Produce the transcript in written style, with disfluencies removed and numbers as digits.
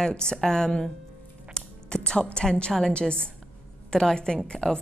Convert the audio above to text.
The top 10 challenges that I think of.